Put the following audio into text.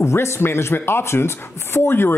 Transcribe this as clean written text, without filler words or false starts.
risk management options for your